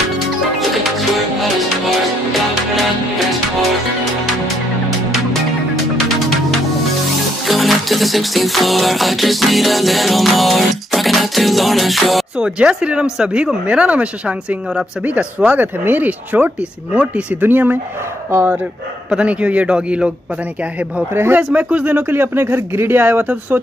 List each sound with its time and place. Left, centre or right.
7.4 s music: centre
12.5 s speech: centre
18.3 s speech: right
19.0 s speech: centre
21.1 s speech: right